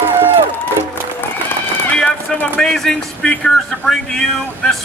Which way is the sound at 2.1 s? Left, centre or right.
Left.